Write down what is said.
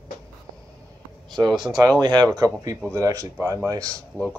So since I only have a couple people that actually buy mice